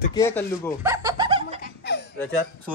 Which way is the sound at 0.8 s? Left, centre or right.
Centre.